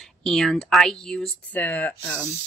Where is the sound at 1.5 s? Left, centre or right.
Left.